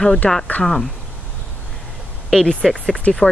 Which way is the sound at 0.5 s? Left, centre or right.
Left.